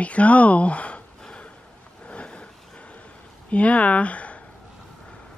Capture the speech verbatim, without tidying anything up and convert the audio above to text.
We go. Yeah.